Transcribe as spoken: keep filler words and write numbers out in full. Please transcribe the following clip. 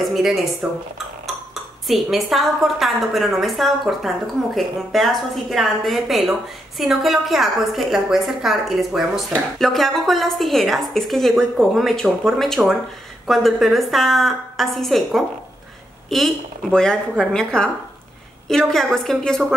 Miren esto. Sí, me he estado cortando, pero no me he estado cortando como que un pedazo así grande de pelo, sino que lo que hago es que las voy a acercar y les voy a mostrar. Lo que hago con las tijeras es que llego y cojo mechón por mechón cuando el pelo está así seco, y voy a enfocarme acá, y lo que hago es que empiezo a